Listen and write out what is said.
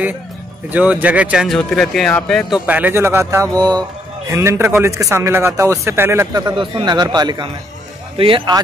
जो जगह चेंज होती रहती है यहाँ पे। तो पहले जो लगा था वो हिंद इंटर कॉलेज के सामने लगा था, उससे पहले लगता था दोस्तों नगर पालिका में। तो ये आज।